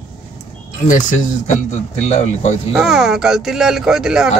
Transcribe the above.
Message କାଲି ତ ଥିଲା ବୋଲି କହିଥିଲେ। ହଁ, କାଲି ଥିଲା ବୋଲି କହିଥିଲେ।